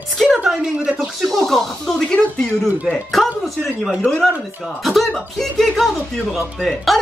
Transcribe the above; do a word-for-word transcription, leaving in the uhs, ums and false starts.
好きなタイミングで特殊効果を発動できるっていうルールで、カードの種類にはいろいろあるんですが、例えばピーケーカードっていうのがあって、ある